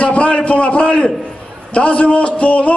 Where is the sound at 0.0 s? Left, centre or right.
Left.